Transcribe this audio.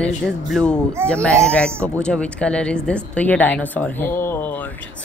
Is this blue? जब मैंने red को पूछा which colour is this, तो ये डायनासोर है।